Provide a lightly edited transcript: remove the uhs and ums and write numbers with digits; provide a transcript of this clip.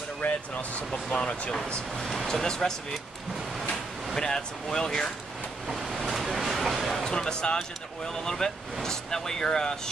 Bit of reds and also some poblano chilies. So in this recipe, I'm going to add some oil here. Just want to massage in the oil a little bit. Just that way your